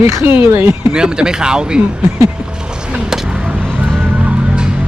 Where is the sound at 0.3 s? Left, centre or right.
Right.